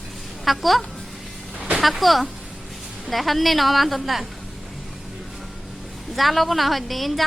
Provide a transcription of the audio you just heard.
হাক্কু, হাক্কু, দেহন নি ন মাতর দে। ঝাল অইবো না হইদ্দে, ইন ঝাল।